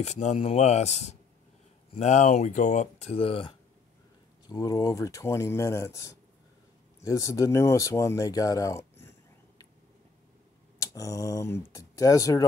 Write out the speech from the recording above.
Nonetheless, now we go up to a little over 20 minutes. This is the newest one they got out. The Desert.